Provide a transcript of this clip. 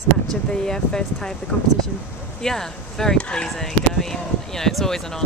Match of the first tie of the competition. Yeah, very pleasing. I mean, you know, it's always an honour.